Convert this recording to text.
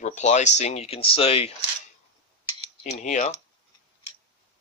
Replacing, you can see in here.